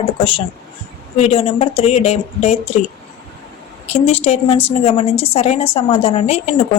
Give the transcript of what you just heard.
Question. Video number 3, day 3. కింది స్టేట్మెంట్స్ని గమనించి సరైన సమాధానాన్ని ఎన్నుకోండి.